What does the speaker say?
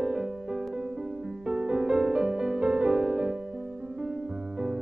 (no speech)